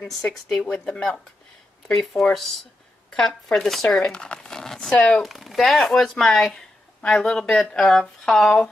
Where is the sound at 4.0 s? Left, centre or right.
Centre.